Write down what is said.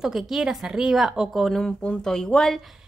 Que quieras arriba o con un punto igual.